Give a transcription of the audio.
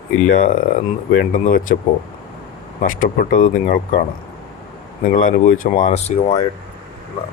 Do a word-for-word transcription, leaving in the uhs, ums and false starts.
ഇല്ല വേണ്ടെന്ന് വെച്ചപ്പോൾ നഷ്ടപ്പെട്ടത് നിങ്ങൾക്കാണ്. നിങ്ങളനുഭവിച്ച മാനസികമായ.